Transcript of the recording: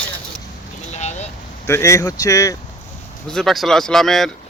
তো এই হচ্ছে হুজুর পাক সাল্লাল্লাহু আলাইহি সাল্লামের।